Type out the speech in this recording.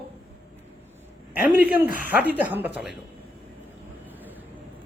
American ঘাঁটিতে হামলা চালাইল।